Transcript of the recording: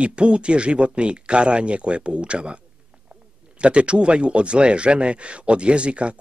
I put je životni karanje koje poučava. Da te čuvaju od zle žene, od jezika.